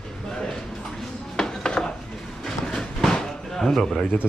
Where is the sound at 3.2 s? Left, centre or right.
Centre.